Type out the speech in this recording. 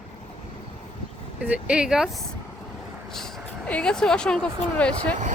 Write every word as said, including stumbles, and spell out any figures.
এই যে এই গাছ, এই গাছে অসংখ্য ফুল রয়েছে।